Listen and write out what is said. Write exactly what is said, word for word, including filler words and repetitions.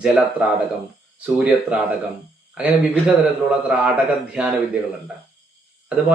ജലത്രാടകം, സൂര്യത്രാടകം, അങ്ങനെ വിവിധ തരത്തിലുള്ള ത്രാടക ധ്യാന വിദ്യകളുണ്ട്. അതുപോലെ.